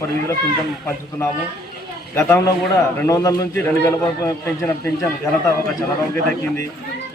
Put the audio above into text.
పరిధిలో పింఛన్ పంచుతున్నాము. గతంలో కూడా 200 నుంచి 2000 పెంచిన పింఛన్ ఘనత ఒక చంద్రబాబుకే దక్కింది.